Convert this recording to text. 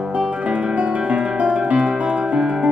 (no speech)